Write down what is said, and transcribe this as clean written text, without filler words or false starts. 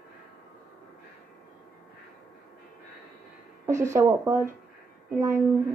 This is so awkward.